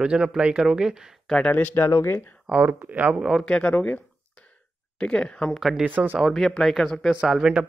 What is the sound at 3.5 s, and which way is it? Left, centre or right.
Speech, left.